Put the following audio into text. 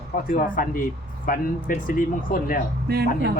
ก็ถือว่าฝันดีฝันเป็นสิริมงคลแล้ว แม่น ฝันเห็น